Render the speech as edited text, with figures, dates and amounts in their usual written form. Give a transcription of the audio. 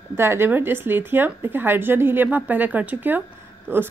The element is lithium. देखिए hydrogen helium आप पहले कर चुके हो, तो।